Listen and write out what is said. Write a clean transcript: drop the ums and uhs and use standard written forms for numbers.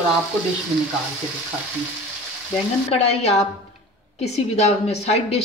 और आपको डिश में निकाल के दिखाती हूँ। बैंगन कढ़ाई आप किसी भी दावत में साइड डिश।